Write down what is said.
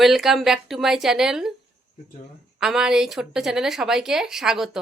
Welcome back to my channel. আমার এই ছোট্ট চ্যানেলে সবাইকে স্বাগত।